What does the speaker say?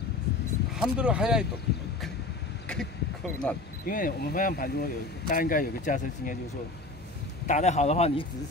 ハンドル速いと結構な。因为我们方向盘如果有，大家应该有个驾车经验，就是说打得好的话，你只是。